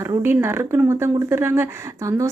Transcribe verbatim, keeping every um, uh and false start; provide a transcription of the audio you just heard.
மறுபடியும் நறுக்குன்னு முத்தம் கொடுத்துட்றாங்க. சந்தோஷம்.